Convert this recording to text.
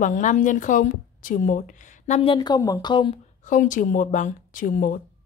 Bằng 5 nhân 0 trừ 1, 5 nhân 0 bằng 0, 0 trừ 1 bằng trừ 1.